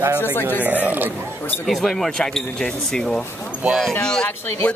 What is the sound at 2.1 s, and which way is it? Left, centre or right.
Speech, centre.